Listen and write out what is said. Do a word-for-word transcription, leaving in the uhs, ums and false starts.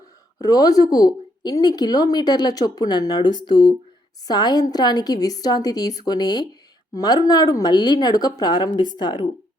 రోజుకు ఇన్ని కిలోమీటర్ల చొప్పున నడుస్తూ సాయంత్రానికి విశ్రాంతి తీసుకునే మరునాడు మళ్ళీ నడక ప్రారంభిస్తారు.